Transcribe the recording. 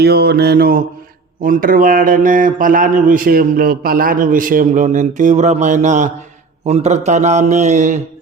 అయ్యో, నేను ఒంటరివాడనే పలాని విషయంలో నేను తీవ్రమైన ఒంటరితనాన్ని.